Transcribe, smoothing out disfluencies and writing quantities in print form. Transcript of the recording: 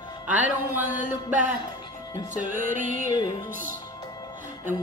I don't wanna look back in 30 years. And